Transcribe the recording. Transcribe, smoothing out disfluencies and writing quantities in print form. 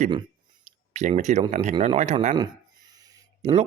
เพียงเป็นที่ลงทันแห่งน้อยๆเท่านั้น นรก